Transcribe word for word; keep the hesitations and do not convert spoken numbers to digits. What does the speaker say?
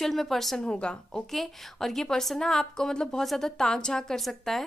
में पर्सन होगा, ओके? और ये पर्सन ना आपको मतलब बहुत ज़्यादा ताक झांक कर सकता है।